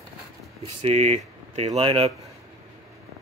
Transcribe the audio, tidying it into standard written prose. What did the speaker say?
You see they line up.